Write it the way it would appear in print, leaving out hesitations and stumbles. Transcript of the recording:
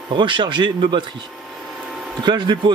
Recharger nos batteries. Donc là je dépose.